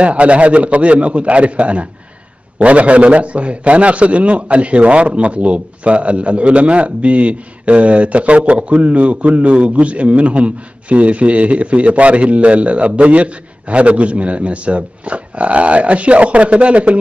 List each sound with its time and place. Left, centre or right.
0.0 s a man's voice: right